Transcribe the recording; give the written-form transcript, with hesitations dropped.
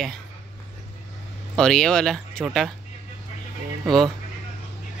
और ये वाला छोटा वो।